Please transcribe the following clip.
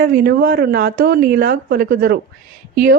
వినువారు నాతో నీలాగు పలుకుదురు.